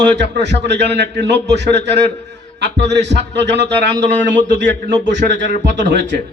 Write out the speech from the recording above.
হয়েছে। আপনারা সকলে জানেন, একটি নব্য স্বৈরাচারের, আপনাদের এই ছাত্র জনতার আন্দোলনের মধ্য দিয়ে একটি নব্য স্বৈরাচারের পতন হয়েছে।